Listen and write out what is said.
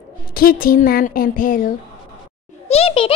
கீர்த்தி ma'am என் பேரு. என் பேரு.